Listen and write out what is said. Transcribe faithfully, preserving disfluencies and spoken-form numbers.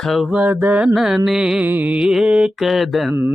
ಖವದನನೇ Ekadanta.